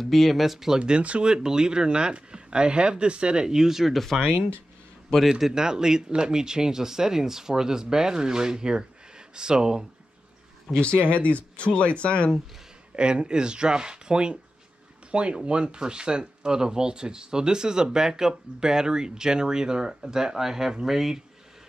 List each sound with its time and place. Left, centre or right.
0.0 s speech: centre
0.7 s speech: right
1.3 s speech: centre
3.9 s speech: centre
5.4 s speech: centre
10.8 s speech: left
12.9 s speech: right